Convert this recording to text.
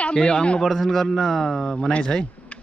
केही अङ्ग प्रदर्शन गर्न मनाइ छ है।